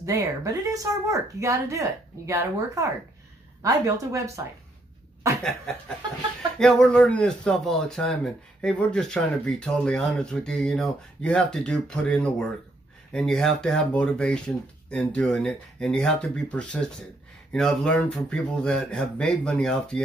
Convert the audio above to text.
There. But it is hard work. You got to do it. You got to work hard. I built a website. Yeah, we're learning this stuff all the time, and hey, we're just trying to be totally honest with you. You know, you have to put in the work, and you have to have motivation in doing it, and you have to be persistent. You know, I've learned from people that have made money off the